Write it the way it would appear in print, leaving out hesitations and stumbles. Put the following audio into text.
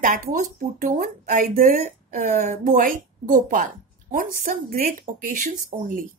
That was put on by the boy Gopal on some great occasions only.